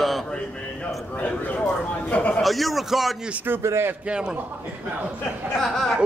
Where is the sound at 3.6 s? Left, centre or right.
Right.